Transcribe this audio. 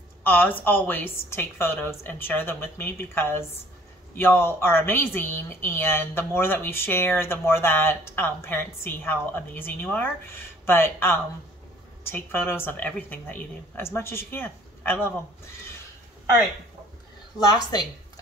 As always, take photos and share them with me because y'all are amazing. And the more that we share, the more that parents see how amazing you are. But take photos of everything that you do as much as you can. I love them. All right, last thing.